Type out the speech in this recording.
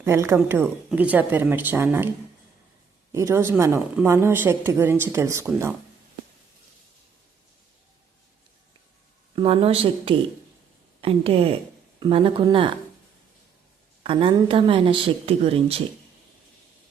Welcome to Giza pyramid channel. ఈరోజు మనం మనోశక్తి గురించి తెలుసుకుందాం. మనోశక్తి అంటే మనకున్న అనంతమైన శక్తి గురించి.